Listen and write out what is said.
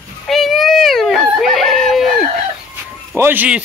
Menino, meu filho. Hoje.